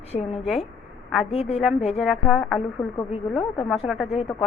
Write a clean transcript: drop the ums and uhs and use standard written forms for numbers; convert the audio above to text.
সেই অনুযায়ী। আর দিয়ে দিলাম ভেজে রাখা আলু ফুলকপিগুলো। তো মশলাটা যেহেতু